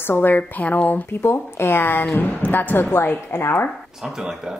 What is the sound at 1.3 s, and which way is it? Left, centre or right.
A woman's voice, left.